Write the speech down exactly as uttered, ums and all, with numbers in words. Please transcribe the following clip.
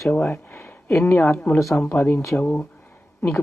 ఎన్ని ఆత్మలు సంపాదించావు? నీకు.